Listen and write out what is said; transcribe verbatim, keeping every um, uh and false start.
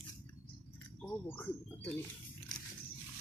โอ้บ่ขึ้นเอาตัวนี้